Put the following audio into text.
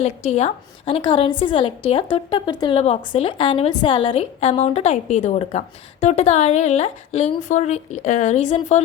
Select ചെയ്യുക. അങ്ങനെ currency select ചെയ്യുക. തൊട്ടപ്പുറത്തുള്ള ബോക്സിൽ annual salary amount type ചെയ്ത് കൊടുക്കാം. തൊട്ട് താഴെയുള്ള link four reason for.